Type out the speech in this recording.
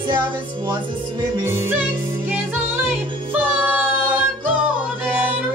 Seven swans a swimming. Six geese a laying, five golden.